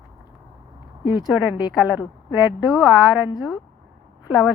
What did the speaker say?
ఇవి చూడండి, colour red, orange flowers.